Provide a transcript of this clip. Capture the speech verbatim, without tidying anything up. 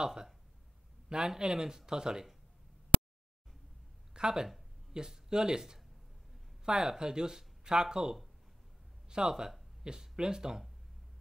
Sulfur. Nine elements totally. Carbon is earliest. Fire produces charcoal. Sulfur is brimstone.